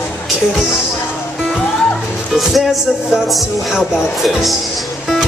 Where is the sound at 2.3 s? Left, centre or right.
Centre.